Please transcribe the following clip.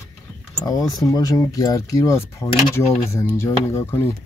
حواستون باشه اون گردگیر رو از پایین جا بزنید. اینجا رو نگاه کنید.